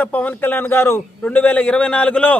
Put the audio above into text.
పవన్ కళ్యాణ్ గారు 2024లో.